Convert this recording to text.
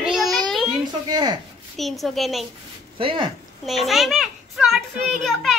300 के है? 300 के नहीं। सही में? नहीं नहीं, शॉर्ट्स वीडियो पे।